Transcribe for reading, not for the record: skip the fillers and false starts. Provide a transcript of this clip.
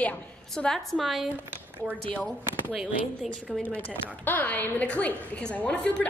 Yeah, so that's my ordeal lately. Thanks for coming to my TED Talk. I'm gonna clean because I want to feel productive.